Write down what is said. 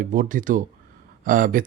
বর্ধিত।